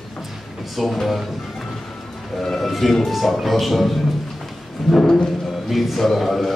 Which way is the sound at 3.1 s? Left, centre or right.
Centre.